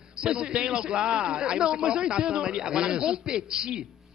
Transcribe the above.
Você não tem lá, aí você não, mas eu entendo. Ali. Agora, competir.